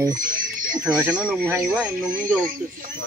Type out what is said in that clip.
Rồi sao nó nung hay quá, em nung vô.